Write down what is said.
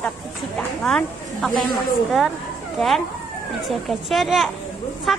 Tetap cuci tangan, pakai masker, dan menjaga jarak.